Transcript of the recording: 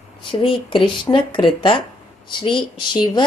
Shri Krishna Krita Shri Shiva.